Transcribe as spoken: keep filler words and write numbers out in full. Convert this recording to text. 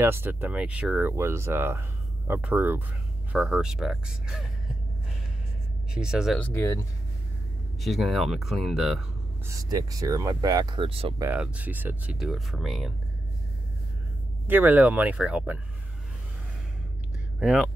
Test it to make sure it was uh, approved for her specs. She says it was good. She's gonna help me clean the sticks here. My back hurts so bad. She said she'd do it for me and give her a little money for helping. Yeah.